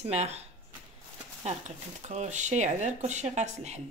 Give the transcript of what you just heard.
ما هاكا كنت كلشي يعذر كلشي غاس الحل.